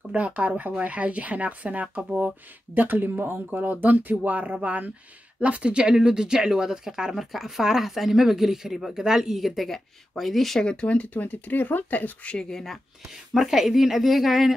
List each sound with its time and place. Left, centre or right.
0.1 s speech: right; by 10.7 s centre
10.7 s speech: centre
12.4 s speech: centre
13.0 s speech: centre